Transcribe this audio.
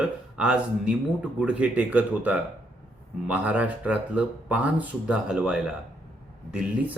आज निमूट गुडघे टेकत होता. महाराष्ट्रातलं पान सुद्धा हलवायला दिल्लीचा.